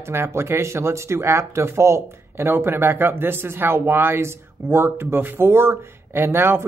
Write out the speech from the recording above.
An application. Let's do app default and open it back up. This is how Wyze worked before. And now if we